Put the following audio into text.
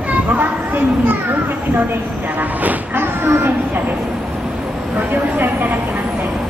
5番線に到着の電車は回送電車です。ご乗車いただけません。